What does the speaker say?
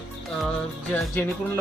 जेणेकरून.